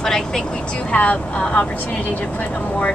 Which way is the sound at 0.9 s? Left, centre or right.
Left.